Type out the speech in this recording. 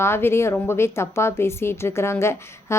காவேரியை ரொம்பவே தப்பாக பேசிகிட்டு இருக்கிறாங்க.